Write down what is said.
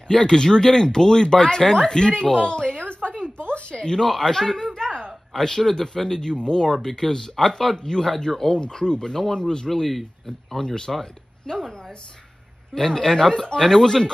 Yeah, because you were getting bullied by 10 people. I was getting bullied. It was fucking bullshit. You know, I moved out. I should have defended you more because I thought you had your own crew, but no one was really on your side. No one was. No. And it wasn't.